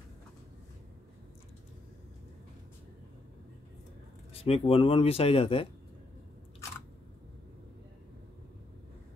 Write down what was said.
इसमें एक 1-1 भी साइज आता है।